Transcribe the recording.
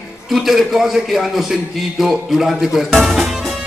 Tutte le cose che hanno sentito durante questa.